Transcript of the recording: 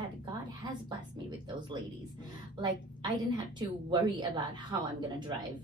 God has blessed me with those ladies. Like, I didn't have to worry about how I'm going to drive.